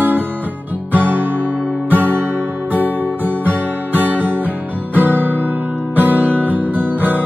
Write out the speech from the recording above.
(no speech)